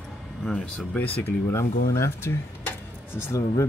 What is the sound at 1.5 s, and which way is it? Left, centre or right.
Speech, left.